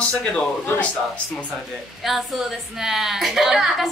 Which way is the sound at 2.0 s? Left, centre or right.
Centre.